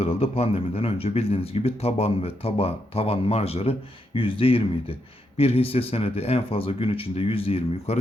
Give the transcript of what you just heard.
Pandemiden önce bildiğiniz gibi taban ve tavan marjları %20 idi. Bir hisse senedi en fazla gün içinde %20 yukarı.